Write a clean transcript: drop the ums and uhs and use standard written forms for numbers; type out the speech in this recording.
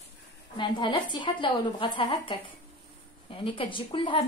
ما عندها لا فتيحات لا والو، بغاتها هكاك، يعني كتجي كلها.